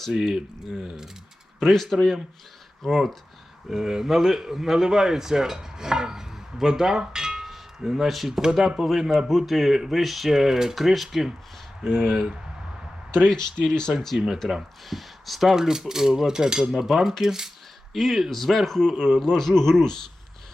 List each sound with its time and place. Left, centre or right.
0.1 s speech: centre
1.6 s speech: centre
3.7 s a man's voice: centre
13.1 s speech: centre
14.2 s speech: right
14.8 s speech: centre
17.9 s speech: centre
19.2 s speech: centre